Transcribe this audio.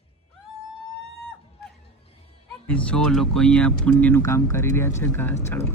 જો લોકો અહીંયા પુણ્યનું કામ કરી રહ્યા છે, ઘાસચારો.